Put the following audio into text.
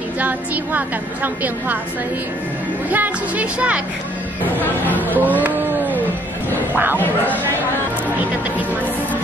你知道计划赶不上变化，所以我现在吃 Shake Shack。哦，哇哦！いただきます。